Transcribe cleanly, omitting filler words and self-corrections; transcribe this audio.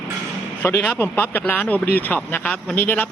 สวัสดีครับ ผมป๊อปจากร้าน OBD Shop นะครับ วันนี้ได้รับ